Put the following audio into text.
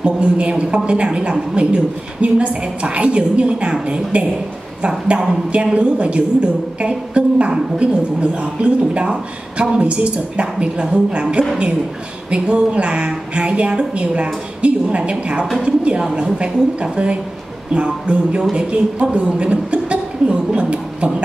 Một người nghèo thì không thể nào đi làm thẩm mỹ được, nhưng nó sẽ phải giữ như thế nào để đẹp và đồng trang lứa và giữ được cái cân bằng của cái người phụ nữ ở lứa tuổi đó, không bị suy sụp. Đặc biệt là Hương làm rất nhiều việc, Hương là hại da rất nhiều, là ví dụ làm giám khảo tới 9 giờ là Hương phải uống cà phê ngọt đường vô để chi có đường để mình kích thích cái người của mình vận.